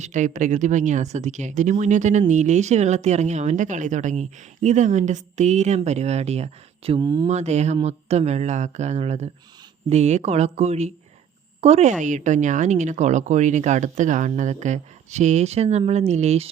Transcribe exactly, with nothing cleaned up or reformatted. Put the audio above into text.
ഇഷ്ടമായി പ്രകൃതി ഭംഗി ആസ്വദിക്കാൻ. ഇതിനു മുന്നേ തന്നെ നിലേഷ് വെള്ളത്തിൽ ഇറങ്ങി അവന്റെ കളി തുടങ്ങി. ഇതവന്റെ സ്ഥിരം പരിപാടിയാണ്, ചുമ്മാ ദേഹം മൊത്തം വെള്ളമാക്കുക എന്നുള്ളത്. ദേ കൊളക്കോഴി. കുറേ ആയി കേട്ടോ ഞാനിങ്ങനെ കൊളക്കോഴീനൊക്കെ അടുത്ത് കാണുന്നതൊക്കെ. ശേഷം നമ്മൾ നിലേഷ്.